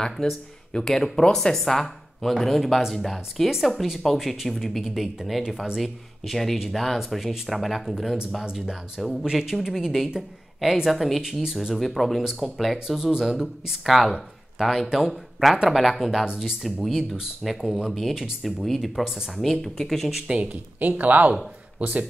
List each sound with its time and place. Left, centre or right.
0.2 s speech: centre
9.2 s speech: centre
20.3 s speech: centre
20.8 s speech: right